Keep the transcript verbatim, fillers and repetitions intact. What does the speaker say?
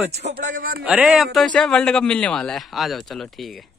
चोपड़ा के बाद। अरे अब तो इसे वर्ल्ड कप मिलने वाला है, आ जाओ चलो ठीक है।